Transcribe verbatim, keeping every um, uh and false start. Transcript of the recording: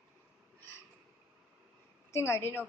Thing I didn't.